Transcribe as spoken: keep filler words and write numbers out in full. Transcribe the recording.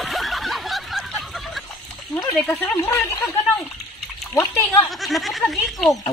Ngano day ka sir, mura lagi ka ganang wati nga naput lagi ko.